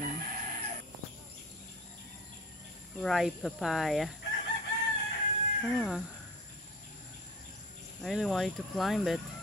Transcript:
Ripe papaya. Ah, I really wanted to climb it.